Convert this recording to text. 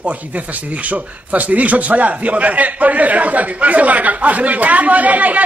Όχι, δεν θα στηρίξω. Θα στηρίξω τη σφαλιάρα. Φύγε από εδώ πέρα. Σε παρακαλώ. Άσε με λίγο.